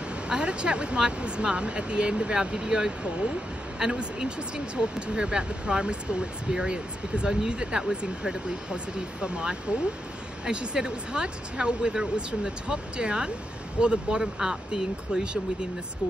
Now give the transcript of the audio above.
I had a chat with Michael's mum at the end of our video call, and it was interesting talking to her about the primary school experience because I knew that that was incredibly positive for Michael. And she said it was hard to tell whether it was from the top down or the bottom up, the inclusion within the school.